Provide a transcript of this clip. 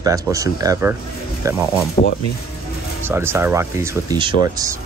Basketball shoe ever that my aunt bought me. So I decided to rock these with these shorts.